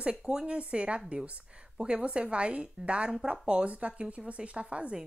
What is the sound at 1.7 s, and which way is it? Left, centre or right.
A woman's voice, right.